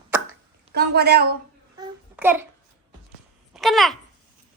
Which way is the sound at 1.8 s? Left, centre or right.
Centre.